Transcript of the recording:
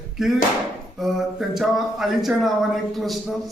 की त्यांच्या आईच्या नावाने एक ट्रस्ट.